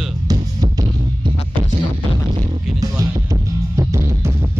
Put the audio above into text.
14 double masih begini suaranya.